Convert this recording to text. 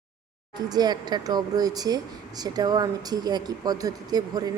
বাকি যে একটা টব রয়েছে সেটাও আমি ঠিক একই পদ্ধতিতে ভরে।